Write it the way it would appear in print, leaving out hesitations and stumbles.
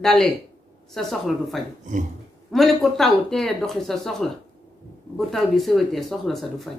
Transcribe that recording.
Dalee sa soxla du faju. Mu ne ko taw tee doxi sa soxla, bu taw bi sëwetee soxla sa du faju.